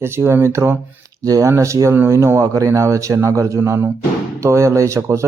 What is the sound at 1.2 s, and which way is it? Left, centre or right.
Speech, right.